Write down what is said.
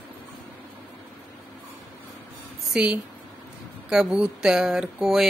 सी, कबूतर, कोयल।